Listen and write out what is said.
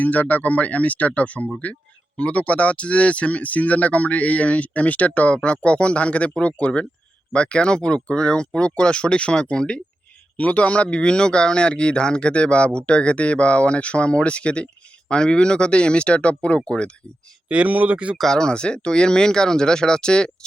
Syngenta company Amistar top সম্পর্কে। মূলত কথা হচ্ছে যে সিনজেন্টা কোম্পানির এই অ্যামিস্টার টপ আপনারা কখন ধান খেতে প্রয়োগ করবেন বা কেন প্রয়োগ করবেন এবং প্রয়োগ করার সঠিক সময় কোনটি। মূলত আমরা বিভিন্ন কারণে আর কি ধান খেতে বা ভুট্টা খেতে বা অনেক সময় মরিচ খেতে, মানে বিভিন্ন ক্ষেত্রে অ্যামিস্টার টপ প্রয়োগ করে থাকি। তো এর মূলত কিছু কারণ আছে। তো এর মেইন কারণ যেটা, সেটা হচ্ছে।